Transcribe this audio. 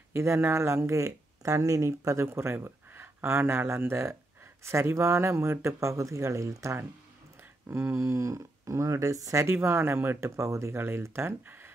இதனால் அங்கே தண்ணி நிற்பது குறைவு. ஆனால் அந்த சரிவான மேட்டு பகுதிகளில்தான், சரிவான மேட்டு பகுதிகளில்தான்.